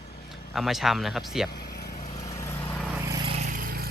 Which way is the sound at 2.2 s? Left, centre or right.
Centre.